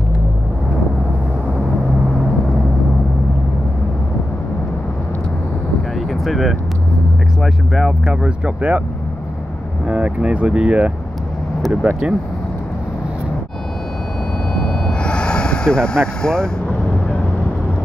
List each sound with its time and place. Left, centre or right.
6.2 s vehicle: centre
8.1 s speech: right
9.8 s speech: centre
11.9 s speech: centre
14.5 s vehicle: centre